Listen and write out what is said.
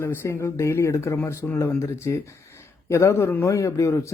விஷயங்கள் டெய்லி எடுக்கிற மாதிரி சூழ்நிலை வந்துருச்சு. ஏதாவது ஒரு நோய் அப்படி ஒரு